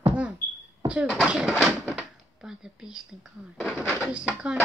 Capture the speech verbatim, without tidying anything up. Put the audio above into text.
One, two, kick by the Beast Incarnate. Beast Incarnate.